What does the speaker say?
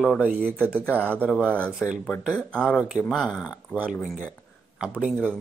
இயக்கத்துக்கு ஆதரவாக செயல்பட்டு ஆரோக்கியமாக வாழ்வீங்க அப்படிங்கிறது.